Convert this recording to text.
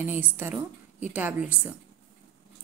ఇస్తారు ఈ ట్యాబ్లెట్స్.